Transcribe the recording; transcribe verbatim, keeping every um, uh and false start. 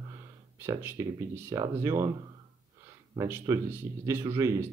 пятьдесят четыре пятьдесят Xeon. Значит, что здесь есть? Здесь уже есть.